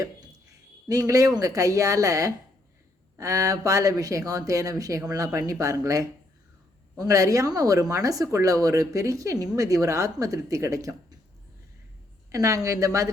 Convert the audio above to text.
நீங்களே உங்கள் கையால் பால் அபிஷேகம் தேன் அபிஷேகம்லாம் பண்ணி பாருங்களேன். உங்களை அறியாமல் ஒரு மனசுக்குள்ளே ஒரு பெரிய நிம்மதி, ஒரு ஆத்ம திருப்தி கிடைக்கும். நாங்கள் இந்த மாதிரி.